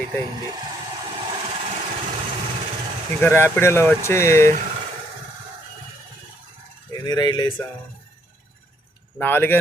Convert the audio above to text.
అయితే అయింది. ఇంకా ర్యాపిడోలో వచ్చి ఎన్ని రైడ్లు వేసాం? నాలుగే.